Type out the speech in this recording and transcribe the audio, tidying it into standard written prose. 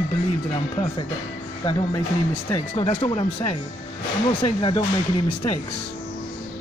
Believe that I'm perfect, that I don't make any mistakes. No, that's not what I'm saying. I'm not saying that I don't make any mistakes.